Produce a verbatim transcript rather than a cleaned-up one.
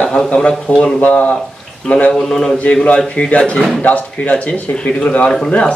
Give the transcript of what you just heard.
হালকা আমরা খোল বা মানে অন্য অন্য যেগুলো ফিড আছে, ডাস্ট ফিড আছে, সেই ফিডগুলো ব্যবহার করলে।